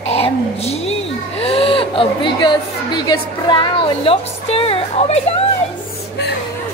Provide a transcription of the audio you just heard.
MG! A biggest, biggest prawn lobster. Oh my gosh!